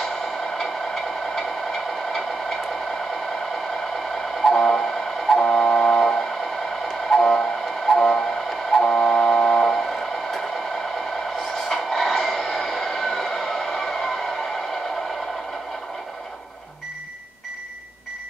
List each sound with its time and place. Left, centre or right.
0.6 s a sound: centre
4.4 s train: centre
5.4 s vehicle: centre
6.9 s train: centre
7.9 s vehicle: centre
11.7 s a sound: centre